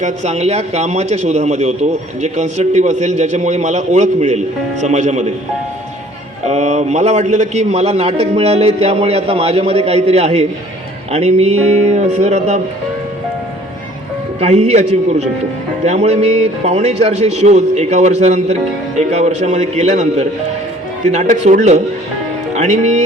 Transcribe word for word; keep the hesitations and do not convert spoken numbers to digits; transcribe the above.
एका चांगल्या कामाच्या शोधामध्ये होतो, जे कन्स्ट्रक्टिव्ह असेल, ज्याच्यामुळे मला ओळख मिळेल समाजामध्ये. अ, मला वाटलेलं की मला नाटक मिळालं आहे, त्यामुळे आता माझ्यामध्ये काहीतरी आहे आणि मी सर आता काहीही अचीव करू शकतो. त्यामुळे मी पावणे चारशे शोज एका वर्षानंतर, एका वर्षामध्ये केल्यानंतर ते नाटक सोडलं आणि मी.